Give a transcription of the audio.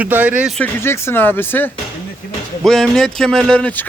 Şu daireyi sökeceksin abisi. Bu emniyet kemerlerini çıkar.